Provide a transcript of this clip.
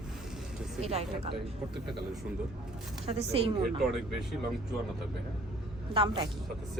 এটা একটা কালার। প্রত্যেকটা কালার সুন্দর। সাথে সেম ওড়না। অনেক বেশি লং 54 থাকবে, হ্যাঁ। দামটা কি? সাথে।